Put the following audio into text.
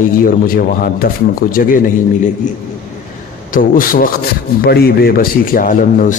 और मुझे वहाँ दफन को जगह नहीं मिलेगी। तो उस वक्त बड़ी बेबसी के आलम में उस।